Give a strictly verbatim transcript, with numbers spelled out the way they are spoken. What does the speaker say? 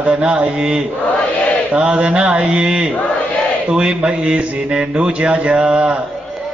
သနာအရေး သာသနာအရေး သွေးမအေးစေနဲ့ နိုးကြကြ။